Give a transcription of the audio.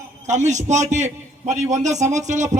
Communist party మరి 100 సంవత్సరాల.